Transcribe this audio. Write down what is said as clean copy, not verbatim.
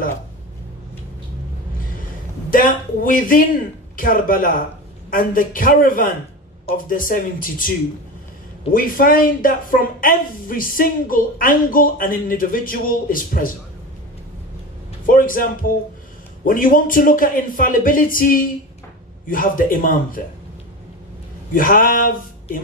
That within Karbala and the caravan of the 72, we find that from every single angle an individual is present. For example, when you want to look at infallibility, you have the Imam there. You have